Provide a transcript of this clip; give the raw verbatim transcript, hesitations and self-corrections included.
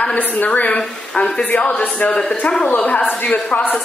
Anatomists in the room, um, physiologists know that the temporal lobe has to do with processing.